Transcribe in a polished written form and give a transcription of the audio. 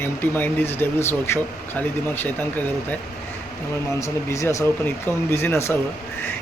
Empty mind is devil's workshop. खाली दिमाग शैतान का घर होता है. त्यामुळे माणसाने बिझी असावं, पण इतकं पण बिझी नसावं.